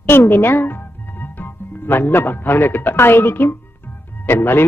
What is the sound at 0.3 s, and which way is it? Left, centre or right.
A man's voice, left.